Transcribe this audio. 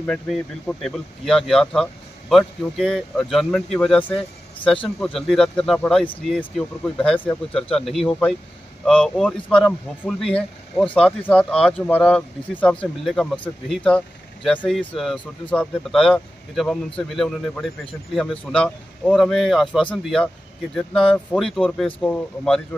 में ये बिल को टेबल किया गया था, बट क्योंकि एडजर्नमेंट की वजह से सेशन को जल्दी रद्द करना पड़ा, इसलिए इसके ऊपर कोई बहस या कोई चर्चा नहीं हो पाई। और इस बार हम होपफुल भी हैं। और साथ ही साथ आज हमारा डीसी साहब से मिलने का मकसद यही था, जैसे ही सुरजन साहब ने बताया कि जब हम उनसे मिले, उन्होंने बड़े पेशेंटली हमें सुना और हमें आश्वासन दिया कि जितना फौरी तौर पे इसको हमारी जो।